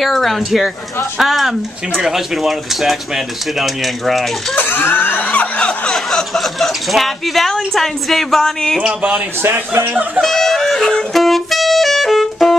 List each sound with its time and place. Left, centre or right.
0.0 s speech: centre
4.6 s speech: left
5.9 s speech: centre
9.4 s a man's voice: right
10.2 s music: centre